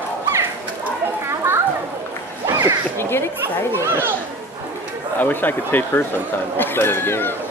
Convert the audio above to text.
You get excited. I wish I could tape her sometimes instead of the game.